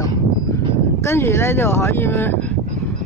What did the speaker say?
跟住咧就可以。